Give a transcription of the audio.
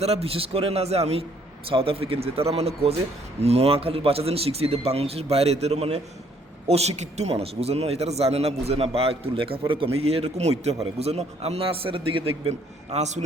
তারা বিশেষ করে না যে আমি সাউথ আফ্রিকান, যে তারা মানে কজে নোয়াখালীর ভাষা যেন শিখছি, এদের বাংলাদেশের বাইরে এদেরও মানে অশিক্ষিত মানুষ, বুঝেন না, এতারা জানে না, বুঝে না, বা একটু লেখাপড়া কমে এরকম হইতে পারে, বুঝেন না। আপনার আসরের দিকে দেখবেন আসলে।